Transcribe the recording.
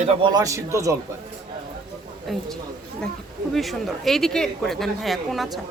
এটা বলা হয় সিদ্ধ জলপাই। এই যে দেখেন, খুবই সুন্দর। এইদিকে করে দেন ভাইয়া, কোন আছে।